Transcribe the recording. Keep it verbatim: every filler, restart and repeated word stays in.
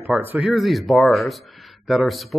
Part. So here's these bars that are supposed